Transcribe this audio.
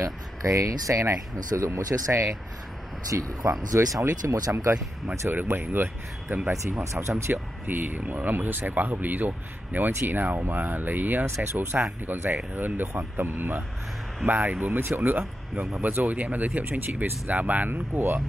Cái xe này sử dụng một chiếc xe chỉ khoảng dưới 6 lít trên 100 cây mà chở được 7 người, tầm tài chính khoảng 600 triệu thì nó là một chiếc xe quá hợp lý rồi. Nếu anh chị nào mà lấy xe số sàn thì còn rẻ hơn được khoảng tầm 3 đến 40 triệu nữa. Vâng, và vừa rồi thì em đã giới thiệu cho anh chị về giá bán của.